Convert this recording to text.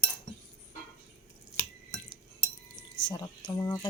Sarap to mga.